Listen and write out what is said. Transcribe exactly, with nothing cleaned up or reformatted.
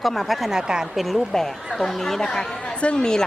ก็มาพัฒนาการเป็นรูปแบบตรงนี้นะคะ ซึ่งมี